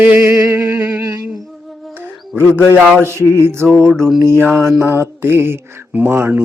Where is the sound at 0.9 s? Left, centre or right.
Right.